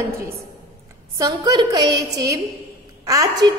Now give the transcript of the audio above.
29. શંકર કહે છે, આ.